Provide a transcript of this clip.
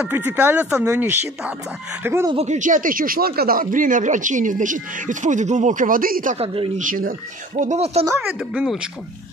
Принципиально со мной не считаться. Так вот, он выключает еще шланг, когда время ограничения, значит, использования глубокой воды и так ограничено. Вот, но восстанавливает минуточку.